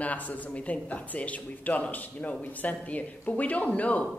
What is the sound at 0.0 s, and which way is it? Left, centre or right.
A woman's voice, left.